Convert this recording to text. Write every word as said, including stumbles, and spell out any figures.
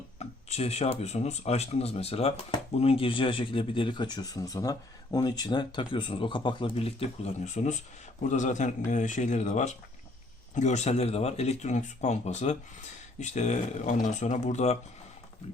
Şey yapıyorsunuz, açtınız mesela, bunun gireceği şekilde bir delik açıyorsunuz ona. Onun içine takıyorsunuz. O kapakla birlikte kullanıyorsunuz. Burada zaten şeyleri de var. Görselleri de var. Elektronik su pompası. İşte ondan sonra burada.